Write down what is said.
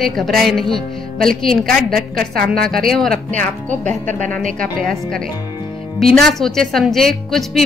घबराए नहीं, बल्कि इनका डट कर सामना करें और अपने आप को बेहतर बनाने का प्रयास करें। बिना सोचे समझे कुछ भी।